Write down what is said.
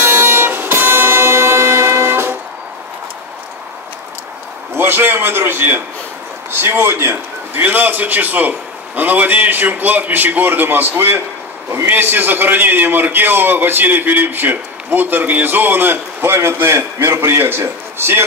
Уважаемые друзья, сегодня в 12 часов на Новодевичьем кладбище города Москвы вместе с захоронением Маргелова Василия Филипповича будут организованы памятные мероприятия. Всех